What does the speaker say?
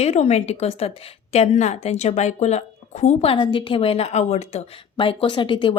Romantic असतात. त्यांना त्यांच्या बायकोला खूप आनंदी ठेवायला आवडतं. बायकोसाठी ते.